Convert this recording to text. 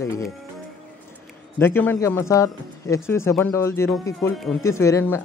गई है। डॉक्यूमेंट के अनुसार XUV 700 की कुल 29 वेरिएंट में।